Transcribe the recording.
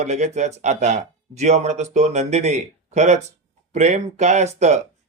लगेचच आता जीवा म्हणत असतो, नंदिनी, खरंच प्रेम काय असतं?